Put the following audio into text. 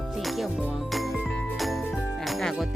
สีเขียวม่วง ราคาก็